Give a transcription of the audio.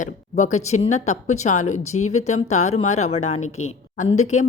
ఒక చిన్న తప్పు చాలు జీవితం తారుమారు అవ్వడానికి. అందుకే.